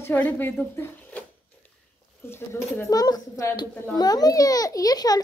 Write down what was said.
छोड़ी पई धुप ते। कुत्ते दूसरे मामा, सफेद उत्ते लाल। मामा, ये शर्ट।